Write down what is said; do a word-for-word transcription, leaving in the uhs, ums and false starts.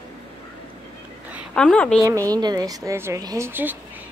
I'm not being mean to this lizard. He's just...